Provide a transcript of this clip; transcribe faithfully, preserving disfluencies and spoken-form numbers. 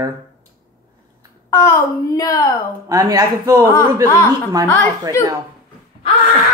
Oh no. I mean, I can feel a little bit of heat in my mouth right now. Ah.